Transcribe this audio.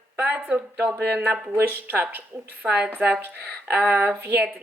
Bardzo dobry nabłyszczacz, utwardzacz w jednym.